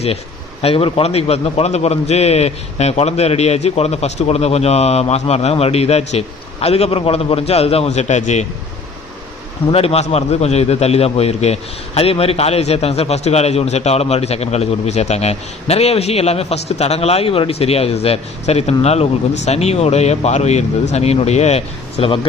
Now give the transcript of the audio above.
அதுக்கப்புறம் குழந்தைக்கு பார்த்தீங்கன்னா குழந்தை பிறந்துச்சு, குழந்தை ரெடி ஆச்சு. குழந்தை ஃபஸ்ட்டு குழந்தை கொஞ்சம் மாசமாக இருந்தாங்க, மறுபடியும் இதாச்சு. அதுக்கப்புறம் குழந்தை பிறந்துச்சு, அதுதான் கொஞ்சம் செட் ஆச்சு. முன்னாடி மாசமாக இருந்தது கொஞ்சம் இது தள்ளி தான் போயிருக்கு. அதே மாதிரி காலேஜ் சேர்த்தாங்க sir. First college ஒன்று செட் ஆகல, மறுபடியும் செகண்ட் காலேஜ் கொண்டு போய் சேர்த்தாங்க. நிறைய விஷயம் எல்லாமே ஃபஸ்ட்டு தடங்களாகி மறுபடியும் சரியாகுது சார். சார் இத்தனை நாள் உங்களுக்கு வந்து சனியோடைய பார்வை இருந்தது, சனியினுடைய சில வக்ர